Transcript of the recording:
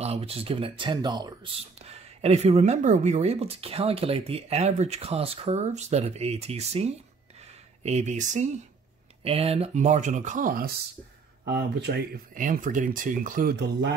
which is given at $10. And if you remember, we were able to calculate the average cost curves, that of ATC, AVC, and marginal costs, which I am forgetting to include the